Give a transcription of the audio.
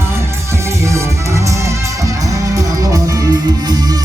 ไม่มีลูกมากับอาพอดี